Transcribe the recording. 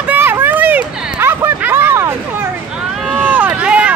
That really? I put Pong. Oh, damn.